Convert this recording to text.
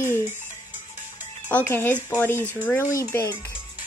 Okay, his body's really big.